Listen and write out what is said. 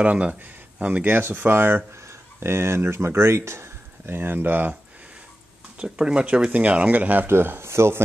On the gasifier, and there's my grate, and took pretty much everything out. I'm going to have to fill